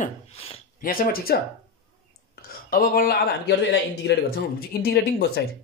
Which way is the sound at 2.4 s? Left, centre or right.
Left.